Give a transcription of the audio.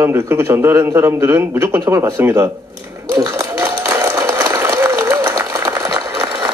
사람들 그리고 전달한 사람들은 무조건 처벌받습니다.